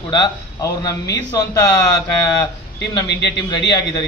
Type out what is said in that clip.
ಕೂಡ ಅವ್ರನ್ನ ಮೀರಿಸುವಂತ ಟೀಮ್ ನಮ್ಮ India team ready ಆಗಿದ್ದಾರೆ.